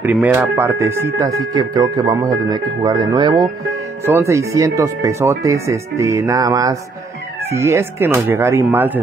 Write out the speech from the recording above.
Primera partecita, así que creo que vamos a tener que jugar de nuevo. Son 600 pesotes, nada más. Si es que nos llegara mal.